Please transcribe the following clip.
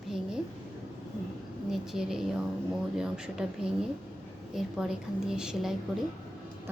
ভেঙে নিচের এই মোহরের অংশটা ভেঙে এরপর এখান দিয়ে সেলাই করে।